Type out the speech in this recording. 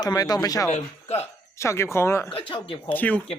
ทำไมต้องไปเช่า ก็ เช่าเก็บของแล้ว ก็เช่าเก็บของ ชิว เก็บ